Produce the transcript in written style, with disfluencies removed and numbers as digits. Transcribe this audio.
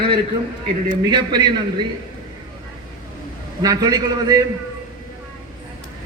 அனைவருக்கும் என்னுடைய மிகப்பெரிய நன்றி. நான் சொல்லிக்கொள்வது.